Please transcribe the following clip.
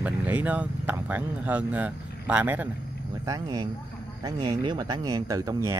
Mình nghĩ nó tầm khoảng hơn 3 mét đó nè. Tán ngang, nếu mà tán ngang từ trong nhà.